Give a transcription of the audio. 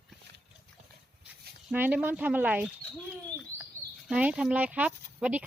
ไหนเดมอนทำอะไร ไหนทำอะไรครับสวัสดี